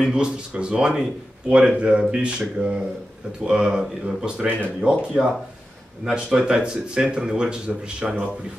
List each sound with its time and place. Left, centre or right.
0.1 s speech: centre